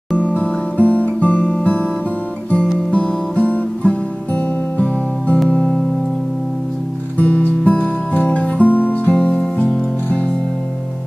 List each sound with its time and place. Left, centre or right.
0.2 s music: left
2.9 s music: centre
7.2 s music: left